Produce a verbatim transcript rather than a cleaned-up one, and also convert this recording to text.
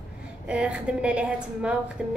آه، خدمنا لها تما وخدمنا.